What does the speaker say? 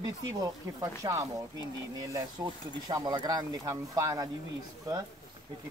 L'obiettivo che facciamo, quindi nel sotto, diciamo, la grande campana di WISP, perché